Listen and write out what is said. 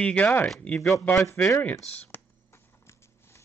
You go. You've got both variants.